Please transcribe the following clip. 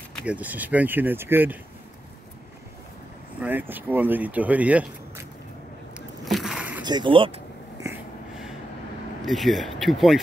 You got the suspension, that's good. All right, let's go underneath the hood here. Take a look. There's your 2.5.